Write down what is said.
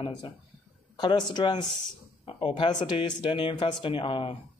Color strength, opacity, staining, fastening are.